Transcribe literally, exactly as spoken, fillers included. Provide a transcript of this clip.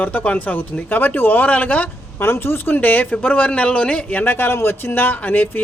కొనసాగుతుంది. కాబట్టి ఓవరాల్గా మనం చూసుకుంటే ఫిబ్రవరి నెలలోనే ఎండాకాలం వచ్చిందా అనే ఫీల్.